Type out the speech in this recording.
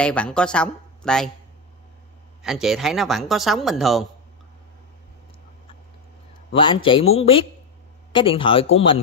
Đây vẫn có sóng. Đây, anh chị thấy nó vẫn có sóng bình thường. Và anh chị muốn biết cái điện thoại của mình.